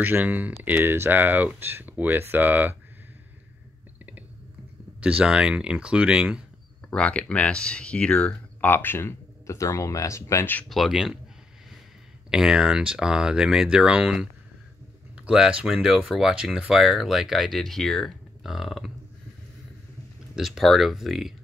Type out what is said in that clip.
Version is out with design including rocket mass heater option, the Thermalmass bench plugin, and they made their own glass window for watching the fire like I did here. This part of the